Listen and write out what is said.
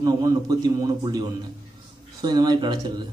33.1. So இந்த மாதிரி கிடச்சிருது.